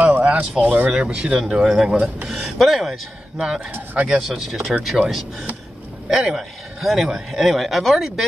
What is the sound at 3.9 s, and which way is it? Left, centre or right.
Speech, right.